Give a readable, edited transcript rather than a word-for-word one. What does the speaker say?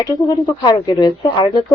Nitrogen গঠিত ক্ষারকে রয়েছে RNA.